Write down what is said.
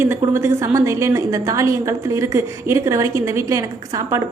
இந்த குடும்பத்துக்கு சம்மந்தம் இல்லைன்னு. இந்த தாலி என் கழுத்தில் இருக்கிற வரைக்கும் இந்த வீட்டில் எனக்கு சாப்பாடு.